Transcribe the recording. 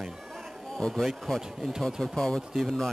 Oh, great cut in towards for forward Stephen Ryan.